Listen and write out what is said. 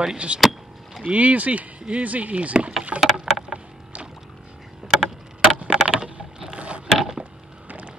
Buddy, just easy, easy, easy.